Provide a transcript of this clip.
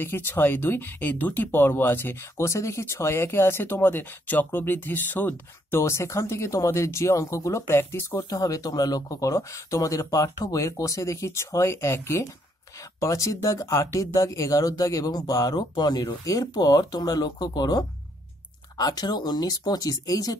দেখি 6-2, এই দুটি পর্ব আছে। কোষে দেখি 6-1 আছে তোমাদের চক্রবৃদ্ধির সুদ। তো সেখান থেকে তোমাদের যে অঙ্কগুলো প্র্যাকটিস করতে হবে তোমরা লক্ষ্য করো, তোমাদের পাঠ্য বইয়ের কোষে দেখি 6-1 5-এর দাগ, 8-এর দাগ, 11-র দাগ এবং 12, 15। এরপর তোমরা লক্ষ্য করো 18, 19, 25, এই যে।